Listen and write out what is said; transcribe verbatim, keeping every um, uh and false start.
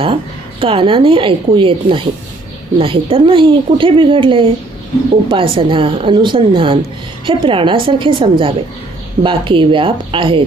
कानाने ऐकू येत नाही, नाहीतर नाही, कुठे बिघडले? उपासना, अनुसंधान हे प्राणासारखे समजावे. बाकी व्याप आहेत.